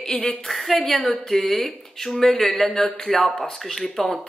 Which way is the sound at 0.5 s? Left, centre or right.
Centre.